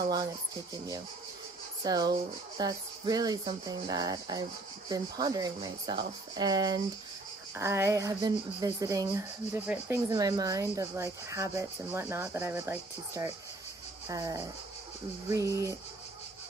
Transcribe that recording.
Long it's taken you. So that's really something that I've been pondering myself, and I have been visiting different things in my mind of like habits and whatnot that I would like to start.